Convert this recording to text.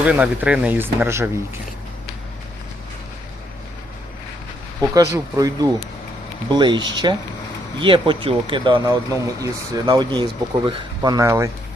Половина вітрини із нержавійки. Покажу, пройду ближче. Є потьоки, да, на одній із бокових панелей.